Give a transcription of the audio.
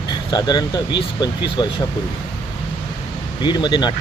साधारणतः 20-25 वर्षापूर्वी बीडमध्ये नाट्य.